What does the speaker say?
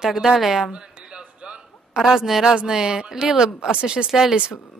Так далее. Разные-разные лилы осуществлялись.